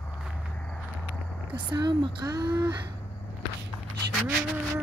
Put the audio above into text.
Kasama ka. Sure.